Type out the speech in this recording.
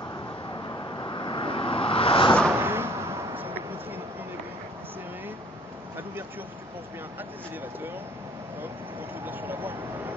Centre de poitrine, on est bon, serré. À l'ouverture, tu penses bien à tes élévateurs. Hop, tu rentres bien sur la voie.